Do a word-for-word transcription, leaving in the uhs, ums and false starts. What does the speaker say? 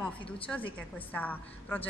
Fiduciosi che questa progettualità.